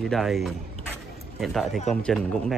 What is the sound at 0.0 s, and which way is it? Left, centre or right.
Speech, centre.